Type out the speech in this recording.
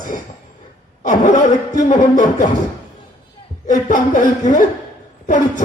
আমার আর একটি মোহন দরকার এই টাঙ্গাইলকে পরিচ্ছন্ন।